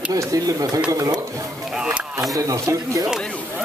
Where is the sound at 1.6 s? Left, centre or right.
Centre.